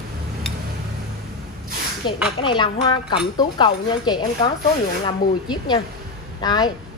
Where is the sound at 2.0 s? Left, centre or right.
Centre.